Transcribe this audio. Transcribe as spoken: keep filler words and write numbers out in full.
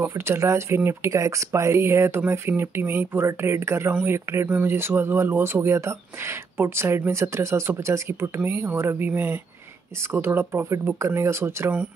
Profit चल रहा है। आज फिन निफ्टी का एक्सपायरी है तो मैं फिन निफ्टी में ही पूरा ट्रेड कर रहा हूँ। एक ट्रेड में मुझे सुबह सुबह लॉस हो गया था पुट साइड में सत्रह सात सौ पचास की पुट में, और अभी मैं इसको थोड़ा प्रॉफिट बुक करने का सोच रहा हूँ।